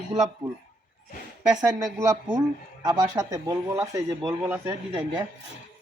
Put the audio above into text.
গোলাপ ফুল, পেছাইনা গোলাপ ফুল, আবার সাথে বলবল আছে, এই যে বলবল আছে ডিজাইনটা।